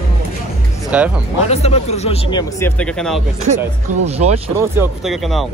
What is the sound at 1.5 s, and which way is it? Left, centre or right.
Speech, centre.